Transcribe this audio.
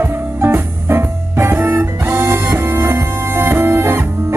(no speech)